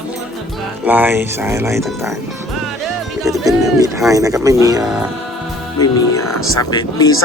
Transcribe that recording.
ลายสายอะไรต่างๆนี่ก็จะเป็น mid high นะครับไม่มี sub bass มี